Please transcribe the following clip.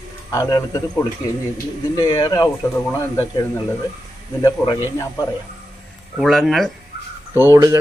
ആളുകൾക്കിത് കൊടുക്കുകയും ചെയ്തു. ഇതിന്റെ ഏറെ ഔഷധ ഗുണം എന്തൊക്കെയാണെന്നുള്ളത് ഇതിന്റെ പുറകെ ഞാൻ പറയാം. കുളങ്ങൾ, തോടുകൾ.